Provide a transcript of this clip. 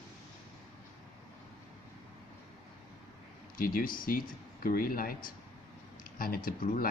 Did you see the green light and the blue light?